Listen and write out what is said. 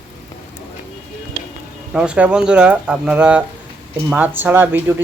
নমস্কার বন্ধুরা, আপনারা এই মাছ ছাড়া ভিডিওটি।